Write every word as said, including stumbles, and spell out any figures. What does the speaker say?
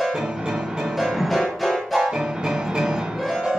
(no speech)